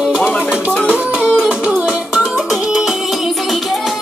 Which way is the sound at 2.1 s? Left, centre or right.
Centre.